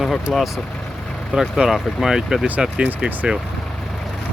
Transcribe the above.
Класу трактора, хоч мають 50 кінських сил.